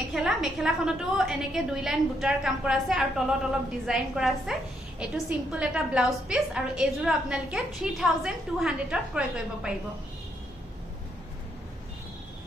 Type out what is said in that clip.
মেখেলাখনতো এনেকে দুই line butter কাম কৰা আছে আৰু তলত অলপ ডিজাইন কৰা আছে। এইটো চিম্পল এটা ব্লাউজ পিচ আৰু এইযোৰো আপোনালোকে 3200ত ক্ৰয় কৰিব পাৰিব।